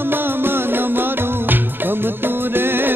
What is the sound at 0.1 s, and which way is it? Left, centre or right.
Music, right.